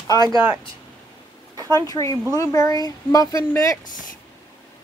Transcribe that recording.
I got country blueberry muffin mix.